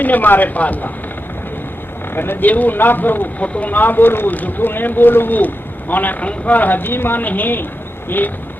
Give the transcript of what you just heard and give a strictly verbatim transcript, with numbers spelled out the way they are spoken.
ને મારે પાછા અને દેવું ના કરવું, ખોટું ના બોલવું, જૂઠું નહીં બોલવું અને અહંકાર અભિમાન હી એ.